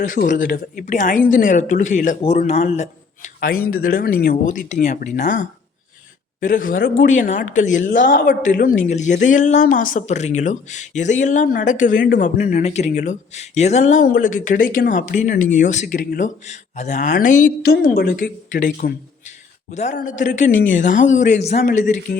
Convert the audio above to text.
பிறகு ஒரு தடவை, இப்படி 5 நேர தொழுகையில் ஒரு நாளில் 5 தடவை நீங்கள் ஓதிட்டீங்க அப்படின்னா, பிறகு வரக்கூடிய நாட்கள் எல்லாவற்றிலும் நீங்கள் எதையெல்லாம் ஆசைப்படுறீங்களோ, எதையெல்லாம் நடக்க வேண்டும் அப்படின்னு நினைக்கிறீங்களோ, எதெல்லாம் உங்களுக்கு கிடைக்கணும் அப்படின்னு நீங்கள் யோசிக்கிறீங்களோ, அது அனைத்தும் உங்களுக்கு கிடைக்கும். உதாரணத்திற்கு நீங்கள் ஏதாவது ஒரு எக்ஸாம் எழுதியிருக்கீங்க.